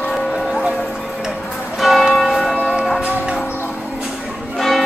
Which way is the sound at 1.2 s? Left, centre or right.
Centre.